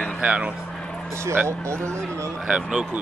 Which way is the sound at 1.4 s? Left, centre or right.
Right.